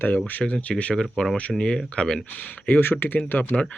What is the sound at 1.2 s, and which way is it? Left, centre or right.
Speech, centre.